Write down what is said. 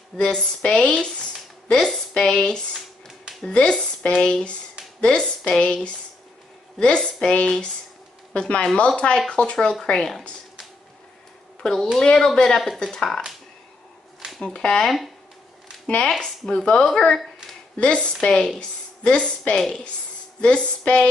This space, this space, this space, this space, this space with my multicultural crayons. Put a little bit up at the top. Okay. Next, move over this space, this space, this space.